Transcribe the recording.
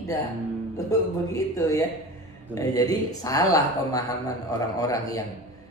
Tidak. Begitu ya. Jadi salah pemahaman orang-orang yang